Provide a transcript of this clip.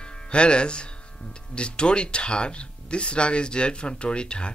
Whereas the Tori Thar, this rag is derived from Tori Thar.